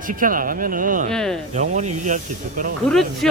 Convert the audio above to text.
지켜나가면은 예. 영원히 유지할 수 있을 거라고 그렇죠.